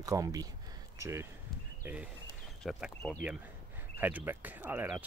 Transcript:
Kombi, czy, że tak powiem, hatchback, ale raczej.